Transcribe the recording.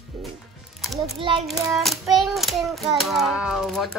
Look like they are pink in color. Wow, what a